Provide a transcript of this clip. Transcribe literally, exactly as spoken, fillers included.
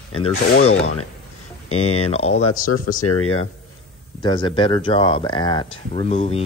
And there's oil on it. And all that surface area does a better job at removing.